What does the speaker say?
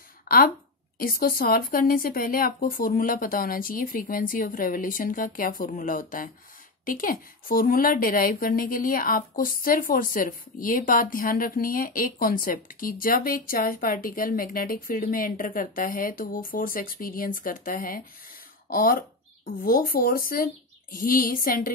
अब इसको सॉल्व करने से पहले आपको फॉर्मूला पता होना चाहिए, frequency of revolution का क्या फॉर्मूला होता है। ठीक है, फॉर्मूला डिराइव करने के लिए आपको सिर्फ और सिर्फ ये बात ध्यान रखनी है, एक कॉन्सेप्ट कि जब एक charge particle magnetic field में एंटर करता है तो वो फोर्स एक्सपीरियंस करता है और वो फोर्स ही।